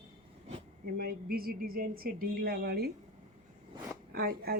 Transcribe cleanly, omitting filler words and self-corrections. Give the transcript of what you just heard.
એમાં એક બીજી ડિઝાઇન છે ઢીંગલાવાળી. આ.